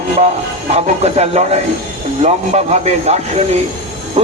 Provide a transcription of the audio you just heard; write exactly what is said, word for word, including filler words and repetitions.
লম্বা ভাবুকতার লড়াই, লম্বাভাবে দার্শনিক।